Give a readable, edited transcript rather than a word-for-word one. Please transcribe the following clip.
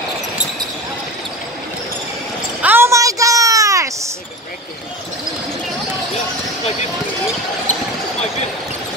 Oh my gosh! Yeah, it's my gift. It's my gift.